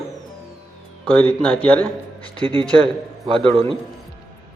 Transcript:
કઈ રીતના અત્યારે સ્થિતિ છે વાદળોની.